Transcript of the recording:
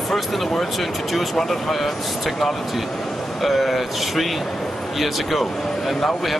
First in the world to introduce 100 Hertz technology 3 years ago, and now we have.